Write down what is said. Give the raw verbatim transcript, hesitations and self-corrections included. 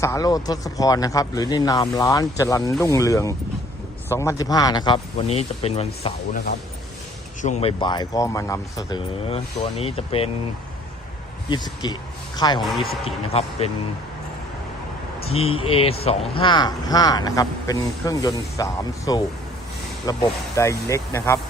สาโรทศพรนะครับ หรือในนามร้านจรัญรุ่งเรือง สองพันสิบห้า นะครับ วันนี้จะเป็นวันเสาร์นะครับ ช่วงบ่ายๆก็มานำเสนอตัวนี้จะเป็น อิสกิค่ายของอิสกินะครับ เป็น ที เอ สองห้าห้า นะครับ เป็นเครื่องยนต์ สาม สูบ ระบบไดเรกนะครับ